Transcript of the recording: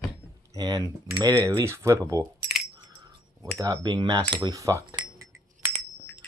And made it at least flippable without being massively fucked.